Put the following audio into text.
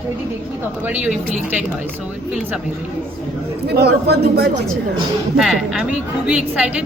যদি দেখি ততবারই ওই ফিলিংটাই হয়, so it feels amazing. তুমি পরপর দুবার। হ্যাঁ, আমি খুবই এক্সাইটেড।